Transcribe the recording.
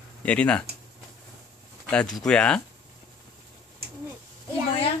예린아, 나 누구야? 이 뭐야?